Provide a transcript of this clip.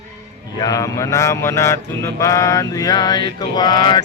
या मना मनातून बांधूया एक वाट.